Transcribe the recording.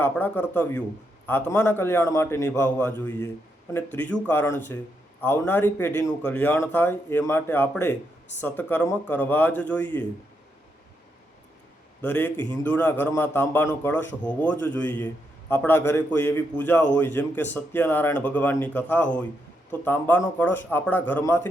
આપણા કર્તવ્યો આત્માના કલ્યાણ માટે નિભાવવા જોઈએ. અને ત્રીજું કારણ છે, આવનારી પેઢીનું કલ્યાણ થાય એ માટે આપણે સત્કર્મ કરવા જ જોઈએ. દરેક હિન્દુના ઘરમાં તાંબાનો કળશ હોવો જ જોઈએ. આપણા ઘરે કોઈ એવી પૂજા હોય, જેમ કે સત્યનારાયણ ભગવાનની કથા હોય, તો તાંબાનો કળશ આપણા ઘરમાંથી.